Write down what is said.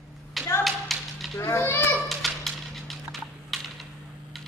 Hidup.